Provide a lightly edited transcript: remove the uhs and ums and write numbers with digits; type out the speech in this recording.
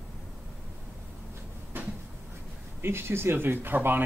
H2CO3 carbonic